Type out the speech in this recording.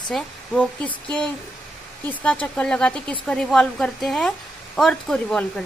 है वो किसका चक्कर लगाते, किसको रिवॉल्व करते हैं? अर्थ को रिवॉल्व करते।